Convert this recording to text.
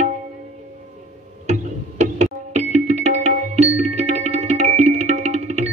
(no speech)